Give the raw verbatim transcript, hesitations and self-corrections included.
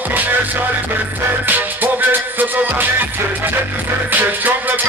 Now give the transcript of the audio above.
Mnie szary bez sens. Powiedz, co to za miejsce, gdzie tu sens jest ciągle.